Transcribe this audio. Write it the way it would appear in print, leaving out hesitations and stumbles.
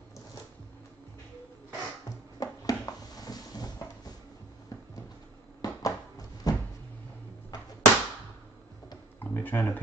Let me trying to